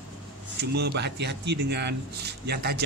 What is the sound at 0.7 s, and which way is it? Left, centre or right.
Speech, right.